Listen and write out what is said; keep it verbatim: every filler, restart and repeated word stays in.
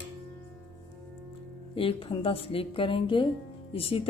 एक फंदा स्लिप करेंगे। इसी।